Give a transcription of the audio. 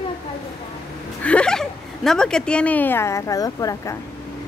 No, porque tiene agarrador por acá.